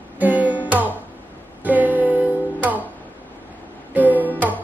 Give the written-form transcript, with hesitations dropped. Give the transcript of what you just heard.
ดึงตบ ดึงตบ ดึงตบ